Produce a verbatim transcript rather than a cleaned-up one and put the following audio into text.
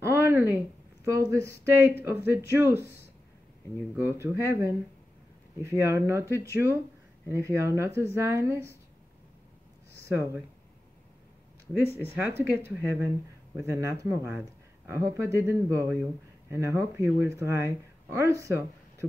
Only for the state of the Jews. And you go to heaven. If you are not a Jew, and if you are not a Zionist, sorry. This is How to Get to Heaven with Anat Morad. I hope I didn't bore you, and I hope you will try also to.